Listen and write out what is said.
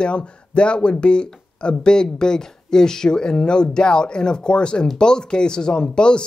Them, that would be a big, big issue, and no doubt. And of course, in both cases, on both